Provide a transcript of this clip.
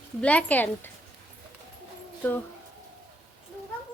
Black ant. তো।